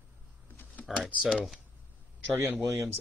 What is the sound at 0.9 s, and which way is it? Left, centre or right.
Speech, centre.